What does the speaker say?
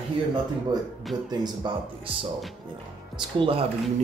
I hear nothing but good things about these, so you know, it's cool to have a unique.